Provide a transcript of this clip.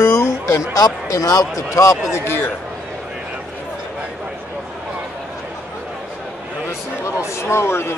And up and out the top of the gear. Now this is a little slower than